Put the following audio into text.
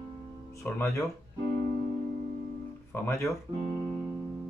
Sol mayor, Fa mayor.